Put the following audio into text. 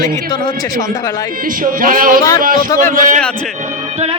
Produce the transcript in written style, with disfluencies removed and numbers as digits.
কীর্তন হচ্ছে সন্ধ্যাবেলায়, যারা সবার প্রথমে বসে আছে। তোরা।